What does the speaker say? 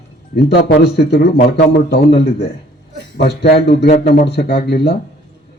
ಇಂಥ ಪರಿಸ್ಥಿತಿಗಳು Molakalmuru ಟೌನ್ನಲ್ಲಿದೆ. Bus stand ಉದ್ಘಾಟನೆ ಮಾಡ್ಸೋಕ್ಕಾಗಲಿಲ್ಲ.